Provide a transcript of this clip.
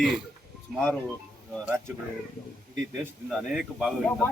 ಸುಮಾರು ರಾಜ್ಯಗಳು, ಇಡೀ ದೇಶದಿಂದ ಅನೇಕ ಭಾಗಗಳಿಂದ.